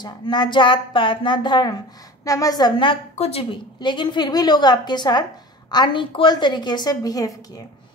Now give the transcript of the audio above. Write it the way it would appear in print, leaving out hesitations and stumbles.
ना जात पात, ना धर्म, ना मजहब, ना कुछ भी, लेकिन फिर भी लोग आपके साथ अनइक्वल तरीके से बिहेव किए।